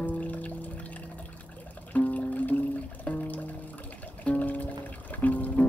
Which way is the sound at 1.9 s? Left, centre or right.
Left.